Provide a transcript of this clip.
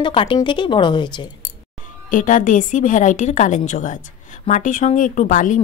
কিন্তু কাটিং থেকেই বড় হয়েছে। এটা দেশি ভ্যারাইটির কালেঞ্চো গাছ। মাটির সঙ্গে একটু বালি।